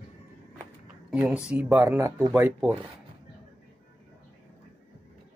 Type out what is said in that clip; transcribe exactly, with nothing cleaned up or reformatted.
Yung C-bar na two by four.